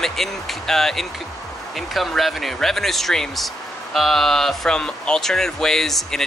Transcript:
Income revenue streams from alternative ways in